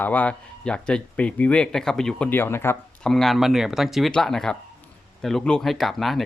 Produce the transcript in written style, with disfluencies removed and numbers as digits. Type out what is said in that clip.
ว่าอยากจะปลีกวิเวกนะครับไปอยู่คนเดียวนะครับทำงานมาเหนื่อยมาทั้งชีวิตละนะครับ แต่ลูกๆให้กลับนะ